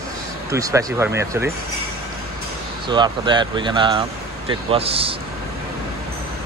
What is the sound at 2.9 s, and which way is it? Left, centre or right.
Speech, centre.